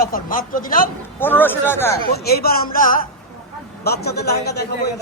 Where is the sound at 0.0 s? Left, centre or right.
Left.